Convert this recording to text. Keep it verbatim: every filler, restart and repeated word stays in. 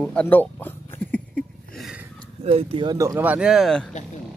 Ấn Độ. Đây tiêu Ấn Độ các bạn nhé.